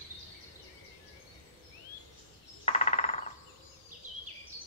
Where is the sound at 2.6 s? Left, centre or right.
Centre.